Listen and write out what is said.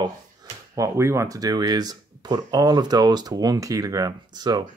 What we want to do is put all of those to 1 kilogram. So